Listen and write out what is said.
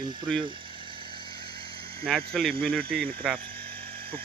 Improve natural immunity in crops.